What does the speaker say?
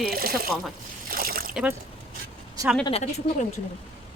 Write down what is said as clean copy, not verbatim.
এসব কম হয়। এবার সামনেটা ন্যাতা দিয়ে শুকনো করে মুছে নেবো।